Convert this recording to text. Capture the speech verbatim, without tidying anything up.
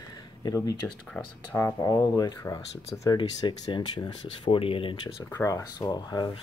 It'll be just across the top, all the way across. It's a thirty-six inch and this is forty-eight inches across, so I'll have